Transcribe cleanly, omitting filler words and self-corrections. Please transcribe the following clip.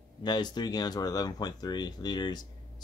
And that is 3 gallons or 11.3 liters.